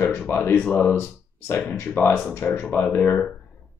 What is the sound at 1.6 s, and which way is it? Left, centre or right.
Speech, left.